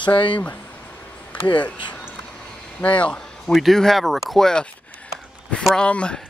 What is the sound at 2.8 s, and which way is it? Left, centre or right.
Speech, left.